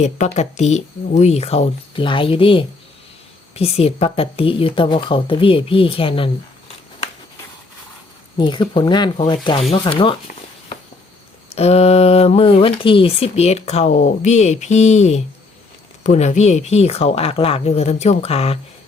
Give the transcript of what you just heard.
ษปกติ อุ้ย เข้าหลายอยู่เด้ พิเศษปกติอยู่ แต่ว่าเข้าแต่ VIP แค่นั้น นี่คือผลงานของอาจารย์เนาะค่ะเนาะ มื้อวันที่ 11 เข้า VIP พุ้นน่ะ VIP เข้าอากลากอยู่ค่ะท่านผู้ชมค่ะ